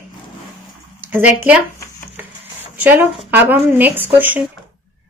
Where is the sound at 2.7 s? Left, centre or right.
Centre.